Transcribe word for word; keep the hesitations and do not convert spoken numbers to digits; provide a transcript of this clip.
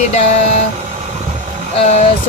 Dah uh,